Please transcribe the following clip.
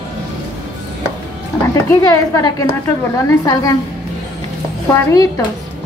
La mantequilla es para que nuestros bolones salgan suavitos.